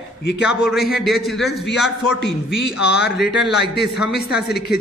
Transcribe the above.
ये क्या बोल रहे हैं? Dear children, we are 14, we are written like this. हम इस तरह से लिखे।